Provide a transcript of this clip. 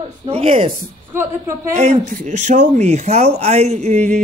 It's not. Yes. It's got the propeller. And show me how I.